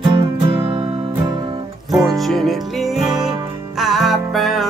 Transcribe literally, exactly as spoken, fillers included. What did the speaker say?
Fortunately, I found.